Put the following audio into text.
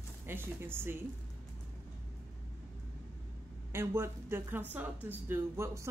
As you can see. And what the consultants do, what